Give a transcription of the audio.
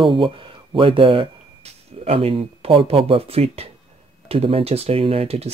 Know whether, I mean, Paul Pogba fit to the Manchester United.